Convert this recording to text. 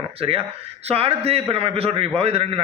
சரியா? ஸோ அடுத்து இப்போ நம்ம எபிசோட் ரிவ்யூ பார்ப்போம். இது ரெண்டு.